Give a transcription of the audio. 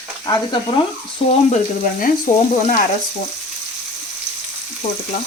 அதுக்கப்புறம் சோம்பு இருக்குது பாருங்க. சோம்பு வந்து அரை ஸ்பூன் போட்டுக்கலாம்.